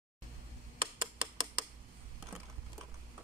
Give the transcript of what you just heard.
(no speech)